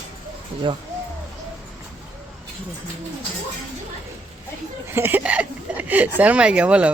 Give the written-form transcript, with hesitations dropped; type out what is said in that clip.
જો, શરમાઈ ગયા, બોલો.